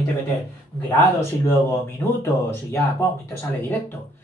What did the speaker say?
Meter grados y luego minutos y ya, ¡pum!, y te sale directo.